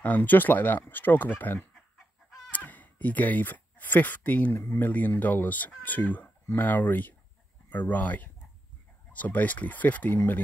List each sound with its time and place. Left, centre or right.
0.0 s speech: left
2.5 s a sound: centre
4.6 s speech: left
4.8 s speech: left